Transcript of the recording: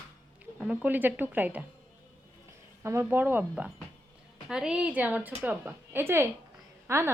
আমার কলিজার টুকরা এটা, আমার বড় আব্বা। আর এই যে আমার ছোট আব্বা, এই যে আনা।